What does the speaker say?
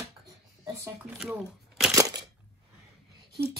a second floor. He